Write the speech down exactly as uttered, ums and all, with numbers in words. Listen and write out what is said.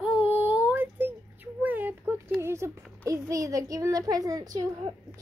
Oh, it's a trip. Is, a, is either giving the present to her.